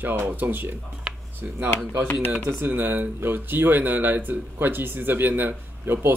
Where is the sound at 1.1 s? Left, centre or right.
Centre.